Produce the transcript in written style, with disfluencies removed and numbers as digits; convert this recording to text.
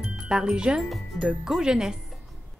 Par les jeunes de Go Jeunesse.